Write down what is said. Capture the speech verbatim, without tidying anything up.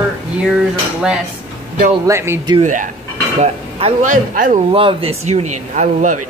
Years or less, they'll let me do that. But I love, I love this Union. I love it.